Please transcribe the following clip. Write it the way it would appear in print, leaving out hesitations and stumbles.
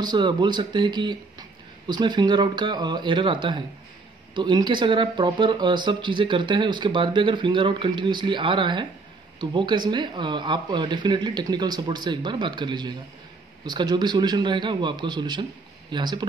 बोल सकते हैं कि उसमें फिंगर आउट का एरर आता है। तो इनकेस अगर आप प्रॉपर सब चीज़ें करते हैं उसके बाद भी अगर finger out continuously आ रहा है तो वो केस में आप definitely technical support से एक बार बात कर लीजिएगा। उसका जो भी सोल्यूशन रहेगा वो आपको सोल्यूशन यहाँ से।